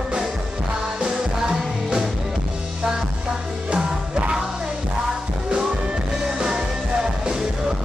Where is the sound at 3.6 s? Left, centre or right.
Right.